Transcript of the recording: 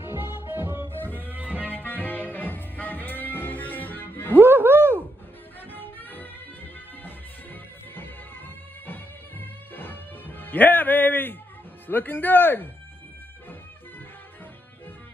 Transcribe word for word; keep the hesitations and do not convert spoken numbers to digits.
Woohoo! Yeah, baby! It's looking good.